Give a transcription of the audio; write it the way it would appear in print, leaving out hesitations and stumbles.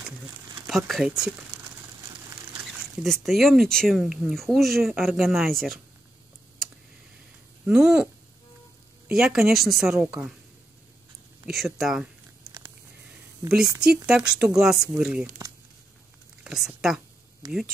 Пакетик. И достаем ничем не хуже органайзер. Ну, я, конечно, сорока. Еще та. Блестит так, что глаз вырви. Красота. Beauty.